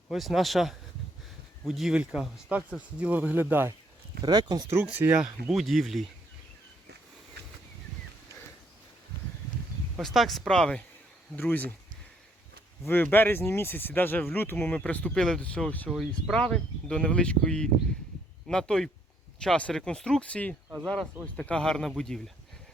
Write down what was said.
Ось наша будівелька. Ось так це все діло виглядає. Реконструкція будівлі. Ось так справи, друзі. В березні місяці, навіть в лютому, ми приступили до цього всього справи, до невеличкої на той час реконструкції, а зараз ось така гарна будівля.